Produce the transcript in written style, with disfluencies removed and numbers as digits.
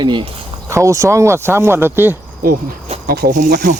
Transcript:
นี่ เข้าสองงวดสามงวดแล้วติ โอ้ เอาเขาห่มกันเนาะ